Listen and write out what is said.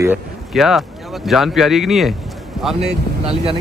है। क्या जान प्यारी है कि नहीं है? आपने मनाली जाने।